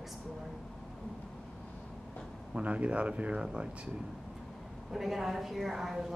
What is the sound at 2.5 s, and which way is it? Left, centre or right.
Speech, right.